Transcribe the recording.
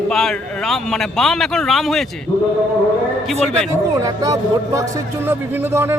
বা রাম মানে বাম এখন রাম হয়েছে, কি বলবেন? দেখুন, একটা ভোট বাক্সের জন্য বিভিন্ন ধরনের।